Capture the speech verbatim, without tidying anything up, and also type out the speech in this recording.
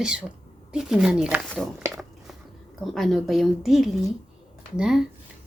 Result. Titingnan nila to. Kung ano ba yung daily na.